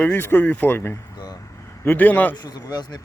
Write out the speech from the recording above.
Ви в військовій формі. Да. Людина Я вам що, зобов'язаний.